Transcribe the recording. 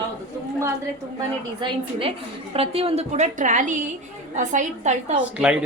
ಹೌದು, ತುಂಬಾ ಅಂದ್ರೆ ತುಂಬಾನೇ ಡಿಸೈನ್ಸ್ ಇದೆ. ಪ್ರತಿಯೊಂದು ಕೂಡ ಟ್ರಾಲಿ ಸೈಡ್ ತಳ್ತಾ ಹೋಗ್ಬೇಕು. ಸ್ಲೈಡ್.